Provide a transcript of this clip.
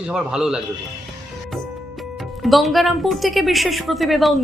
সবার ভালো লাগবে। গঙ্গারামপুর থেকে বিশেষ প্রতিবেদন।